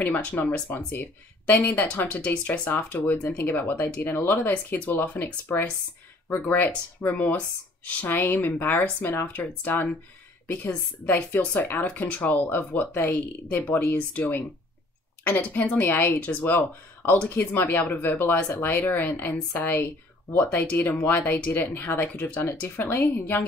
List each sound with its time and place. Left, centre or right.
0.0 s speech: left